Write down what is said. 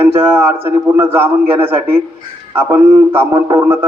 त्यांच्या अडचणी पूर्ण जाणून घेण्यासाठी आपण थांबून पूर्णतः.